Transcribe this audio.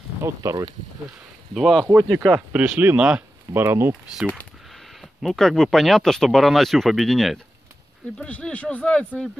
Вот второй. Два охотника пришли на борону Сюв. Ну, как бы понятно, что борона Сюв объединяет. И пришли еще зайцы и